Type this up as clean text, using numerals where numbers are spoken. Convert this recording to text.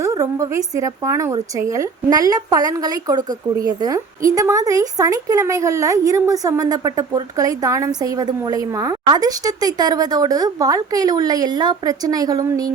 ரொம்பவே சிறப்பான ஒரு செயல், நல்ல பலன்களை கொடுக்கக்கூடியது. இந்த மாதிரி சனிக்கிழமைகள்ல இரும்பு சம்பந்தப்பட்ட பொருட்களை தானம் செய்வது மூலயமா அதிர்ஷ்டத்தை தருவதோடு வாழ்க்கையில் உள்ள எல்லா பிரச்சனைகளும்.